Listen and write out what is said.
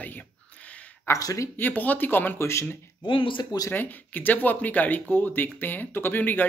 Actually ये बहुत ही common question है। वो मुझसे पूछ रहे हैं कि जब वो अपनी गाड़ी को देखते हैं तो कभी उनकी गाड़ी